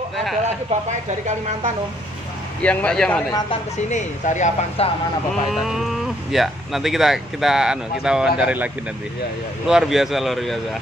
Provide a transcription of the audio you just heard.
Ada lagi bapaknya dari Kalimantan, Om. Dari Yang mana? Kalimantan ke sini cari Avanza, mana bapaknya tadi? Ya, nanti kita wawancari lagi nanti. Iya. Luar biasa, luar biasa.